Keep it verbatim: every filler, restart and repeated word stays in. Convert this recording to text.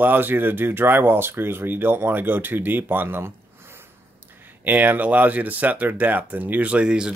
Allows you to do drywall screws where you don't want to go too deep on them, and allows you to set their depth. And usually these are